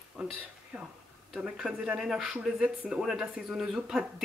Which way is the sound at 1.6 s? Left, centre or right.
Centre.